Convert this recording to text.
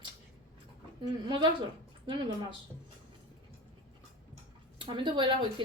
মজা আছে, মজা মাছ। আমি তো পয়লা কইছি।